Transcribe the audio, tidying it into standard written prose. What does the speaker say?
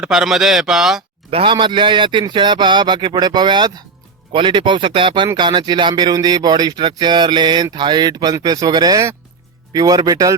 Form मध्ये. पहा, 10 मधल्या या तीन शेळ्या पहा. बाकी पुढे पाहूयात. क्वालिटी पाहू शकता आपण, कानाची लांबी, रुंदी, body structure, length, height, पंचपेस वगैरे. Pure beetle.